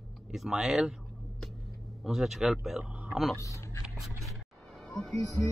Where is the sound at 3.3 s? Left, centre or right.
Left.